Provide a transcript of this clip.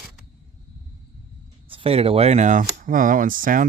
It's faded away now. Oh, that one's sound.